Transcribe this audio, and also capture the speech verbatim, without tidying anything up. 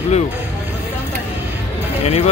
Blue. Anybody?